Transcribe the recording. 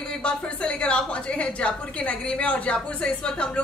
एक बार फिर से लेकर आप पहुंचे हैं जयपुर की नगरी में और जयपुर से इस वक्त हम लोग।